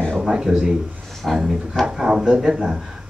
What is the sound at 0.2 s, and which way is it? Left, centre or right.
A man's voice, centre.